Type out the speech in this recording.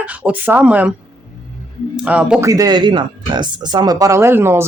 От саме поки йде війна, саме паралельно з